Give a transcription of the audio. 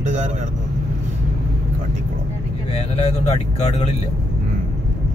കാലം കടന്നു വന്നു കാട്ടിക്കുളം. ഈ വേനലായതുകൊണ്ട് അടിക്കാടുകളില്ല.